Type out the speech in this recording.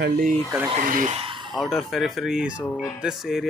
Halli connecting the outer periphery. So this area.